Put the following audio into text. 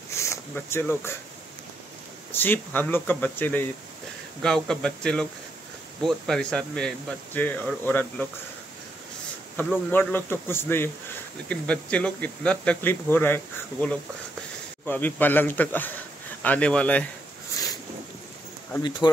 बच्चे लोग, सिर्फ हम लोग का बच्चे नहीं, गांव का बच्चे लोग बहुत परेशान में है, बच्चे और औरत लोग। हम लोग मर्द लोग तो कुछ नहीं है, लेकिन बच्चे लोग कितना तकलीफ हो रहा है वो लोग। तो अभी पलंग तक आने वाला है, अभी थोड़ा।